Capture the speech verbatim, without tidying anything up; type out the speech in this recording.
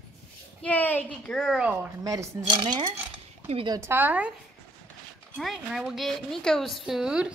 Yay, good girl. Her medicine's in there. Here we go, Tide. All right, and I will get Nico's food.